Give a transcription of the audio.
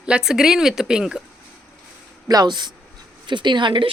Lux green with pink blouse, 1500.